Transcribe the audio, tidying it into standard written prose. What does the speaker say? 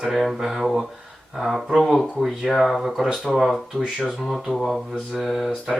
МБГО. Проволоку я використовував ту, що змотував з старих.